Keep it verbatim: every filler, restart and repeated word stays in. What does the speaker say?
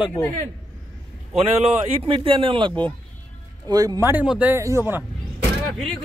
লাগবো, ওনে হলো ইট মিট দিয়ে নেওয়া লাগবো, ওই মাটির মধ্যে ই হবো না।